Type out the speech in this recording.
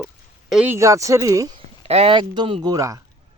এই গাছেরই একদম গোড়া।